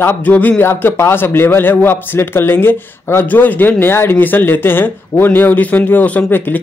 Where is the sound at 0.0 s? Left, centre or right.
Left.